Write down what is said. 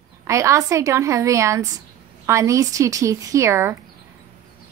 I also don't have bands on these two teeth here.